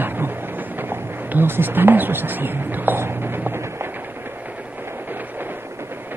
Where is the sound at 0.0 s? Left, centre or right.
Right.